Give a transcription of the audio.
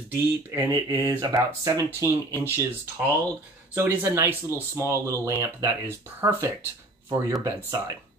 Deep, and it is about 17 inches tall. So it is a nice little small little lamp that is perfect for your bedside.